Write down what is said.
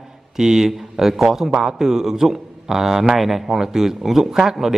Thì có thông báo từ ứng dụng này này hoặc là từ ứng dụng khác nó đến.